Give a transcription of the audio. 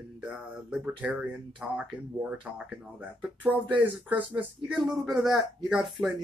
And libertarian talk and war talk and all that. But 12 Days of Christmas, you get a little bit of that. You got Flynn.